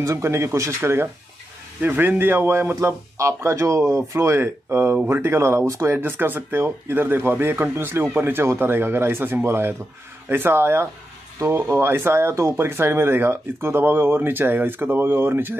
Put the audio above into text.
Consume करने की कोशिश करेगा। ये वेन दिया हुआ है, मतलब आपका जो फ्लो है वर्टिकल वाला उसको एडजस्ट कर सकते हो। इधर देखो अभी ये कंटिन्यूसली ऊपर नीचे होता रहेगा। अगर ऐसा सिंबल आया तो, ऐसा आया तो ऊपर की साइड में रहेगा, इसको दबाओगे और नीचे आएगा, इसको दबाओगे और नीचे आएगा।